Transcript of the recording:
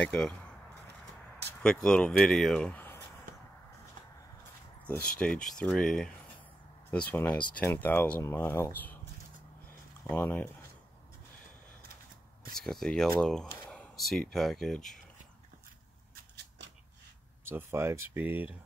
Make a quick little video. The Stage3. This one has 10,000 miles on it. It's got the yellow seat package. It's a 5-speed.